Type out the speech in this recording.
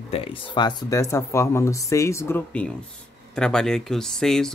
10. Faço dessa forma nos 6 grupinhos. Trabalhei aqui os 6